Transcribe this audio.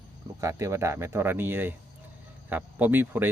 ลูกกาเทวดาแม่ธรณีเอ้ย ครับบ่มีผู้ใด